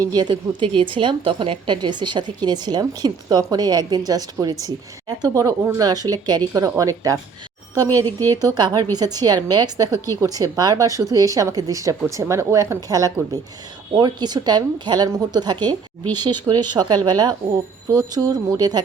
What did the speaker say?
ইন্ডিয়াতে ঘুরতে গিয়েছিলাম, তখন একটা ড্রেসের সাথে কিনেছিলাম, কিন্তু তখনই একদিন জাস্ট পরেছি। এত বড় ওড়না আসলে ক্যারি করা অনেক টাফ। তো আমি এদিক দিয়ে তো কাভার বিছাচ্ছি, আর ম্যাক্স দেখো কি করছে, বারবার শুধু এসে আমাকে ডিস্টার্ব করছে। মানে ও এখন খেলা করবে, ওর কিছু টাইম খেলার মুহূর্ত থাকে, বিশেষ করে সকালবেলা ও প্রচুর মুডে থাকে।